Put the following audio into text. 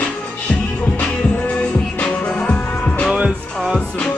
Oh, it's awesome.